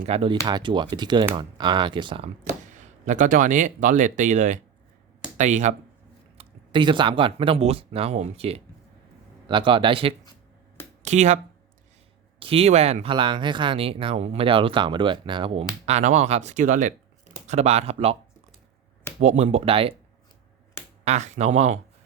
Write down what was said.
การ์ดโดรีทาจั่วเป็น trigger แน่นอน เกรด3แล้วก็จังหวะนี้ดอนเลตตีเลย ตีครับ ตี13ก่อนไม่ต้อง boost นะครับผมโอเค แล้วก็ได้เช็ค คีย์ครับ คีย์ van พลังให้ข้างนี้นะครับผมไม่ได้เอาลูกเต่ามาด้วยนะครับผมnormal ครับ skill ดอนเลตคาร์บาทับล็อก บวกหมื่นบวกได้ อ่ะ normal.